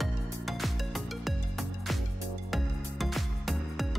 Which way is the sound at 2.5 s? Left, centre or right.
Centre.